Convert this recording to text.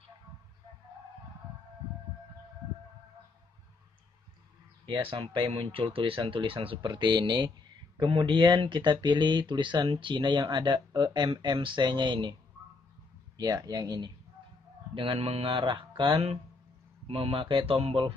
Ya, sampai muncul tulisan-tulisan seperti ini. Kemudian kita pilih tulisan Cina yang ada EMMC-nya ini. Ya, yang ini. Dengan mengarahkan memakai tombol.